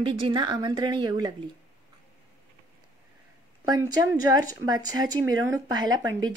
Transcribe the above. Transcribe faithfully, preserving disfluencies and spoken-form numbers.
पंडितजींना आमंत्रणे येऊ लागली. पंचम जॉर्ज बादशहाची मिरवणूक पाहायला पंडित.